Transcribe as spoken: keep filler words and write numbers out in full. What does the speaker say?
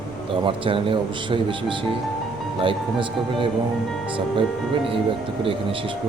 তো আমার চ্যানেলে অবশ্যই বেশি বেশি লাইক, কমেন্টস করবেন এবং সাবস্ক্রাইব করবেন। এই ব্যক্ত করে এখানে শেষ করছি।